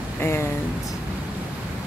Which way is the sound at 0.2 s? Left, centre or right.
Left.